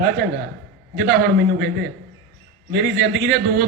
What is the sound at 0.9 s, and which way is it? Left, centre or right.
Speech, right.